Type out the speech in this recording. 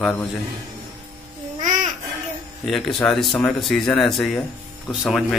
मुझे। यह कि शायद इस समय का सीज़न ऐसे ही है, कुछ समझ में।